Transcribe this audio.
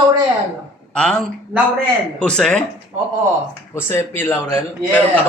Laurel. Ang Laurel. Jose? Oo. Jose P. Laurel? Yes. Meron ka.